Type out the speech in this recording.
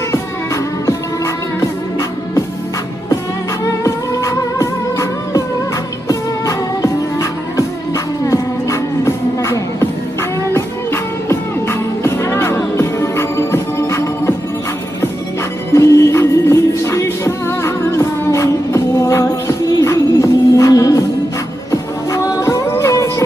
你是水，我是泥，我们。